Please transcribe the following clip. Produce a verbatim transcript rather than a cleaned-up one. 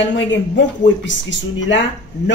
Mwen gen bon kou epis ki sou li la.